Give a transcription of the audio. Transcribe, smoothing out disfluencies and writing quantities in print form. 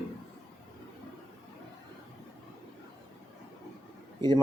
ఇది.